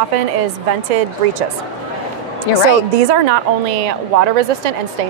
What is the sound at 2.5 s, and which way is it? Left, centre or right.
Speech, left.